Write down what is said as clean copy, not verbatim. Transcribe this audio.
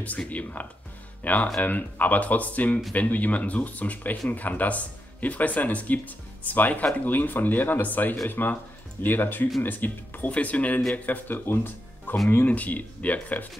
Tipps gegeben hat. Ja, aber trotzdem, wenn du jemanden suchst zum Sprechen, kann das hilfreich sein. Es gibt zwei Kategorien von Lehrern, das zeige ich euch mal. Lehrertypen. Es gibt professionelle Lehrkräfte und Community-Lehrkräfte.